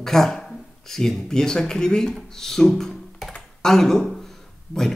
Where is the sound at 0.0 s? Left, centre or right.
Centre.